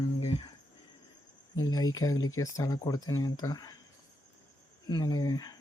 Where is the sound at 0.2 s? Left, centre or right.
Centre.